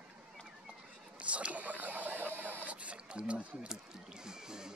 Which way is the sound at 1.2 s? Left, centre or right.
Right.